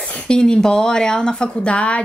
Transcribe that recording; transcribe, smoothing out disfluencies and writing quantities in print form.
Indo embora, ela na faculdade.